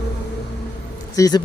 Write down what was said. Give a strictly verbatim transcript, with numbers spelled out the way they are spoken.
สี่สิบ